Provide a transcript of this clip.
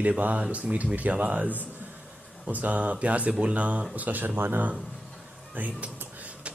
बाल, उसकी मीठी मीठी आवाज़, उसका प्यार से बोलना, उसका शर्माना, नहीं।